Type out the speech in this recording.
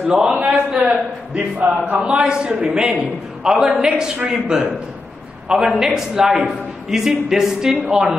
Long as the karma is still remaining, our next rebirth, our next life, is it destined or